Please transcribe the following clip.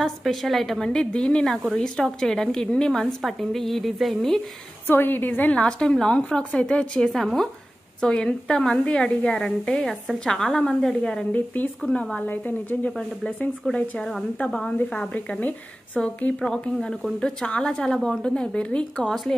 Special item అండి. దీన్ని నాకు రీస్టాక్ చేయడానికి ఇన్ని మంత్స్ పట్టింది ఈ డిజైన్ని. సో ఈ design last time long frocks అయితే చేశాము. సో ఎంతమంది అడిగారంటే అసలు చాలా మంది అడిగారండి. తీసుకున్న వాళ్ళైతే నిజం చెప్పాలంటే బ్లెస్సింగ్స్ కూడా ఇచ్చారు, అంత బాగుంది ఫ్యాబ్రిక్ అని. So keep rocking అనుకుంటూ చాలా చాలా బాగుంటుంది, వెరీ కాస్ట్లీ.